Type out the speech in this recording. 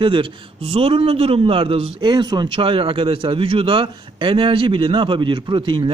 Zorunlu durumlarda en son çare arkadaşlar, vücuda enerji bile ne yapabilir? Proteinler.